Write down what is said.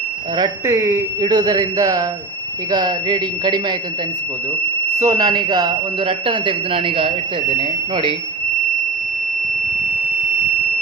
ರಟ್ಟು ಇಡುವುದರಿಂದ ಈಗ ರೀಡಿಂಗ್ ಕಡಿಮೆ ಆಯ್ತು ಅಂತ ಅನಿಸ್ಬೋದು. ಸೊ ನಾನೀಗ ಒಂದು ರಟ್ಟನ್ನು ತೆಗೆದು ನಾನೀಗ ಇಡ್ತಾ ಇದ್ದೇನೆ ನೋಡಿ.